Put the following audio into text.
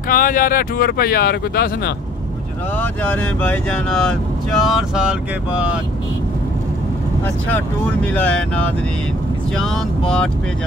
कहाँ जा रहा है टूर पर यार, कोई दस ना। गुजरात जा रहे हैं भाईजान, आज 4 साल के बाद अच्छा टूर मिला है नाज़रीन, चांद बाट पे।